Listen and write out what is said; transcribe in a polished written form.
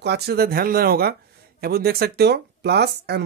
अच्छे से ध्यान देना होगा। यहाँ पर देख सकते हो प्लस एंड।